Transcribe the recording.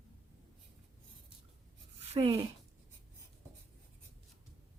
V.